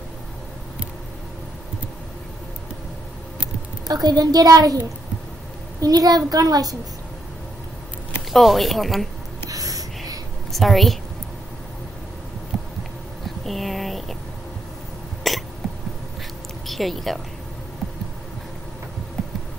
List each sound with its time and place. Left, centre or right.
3.8 s a child's voice: right
5.8 s a child's voice: right
8.3 s a woman's voice: centre
9.5 s wheeze: right
10.5 s a woman's voice: centre
12.5 s a sound: centre
13.5 s speech: centre
15.2 s hiccup: centre
16.6 s a woman's voice: centre